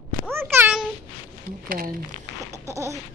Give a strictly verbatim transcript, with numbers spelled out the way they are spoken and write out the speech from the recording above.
Bukan. Bukan.